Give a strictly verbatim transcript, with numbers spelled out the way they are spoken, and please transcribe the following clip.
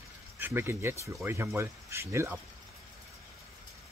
Schmecken jetzt für euch einmal schnell ab.